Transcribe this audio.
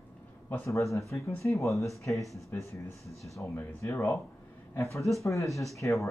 What's the resonant frequency? Well, in this case, it's basically, this is just omega 0. And for this particular, it's just k over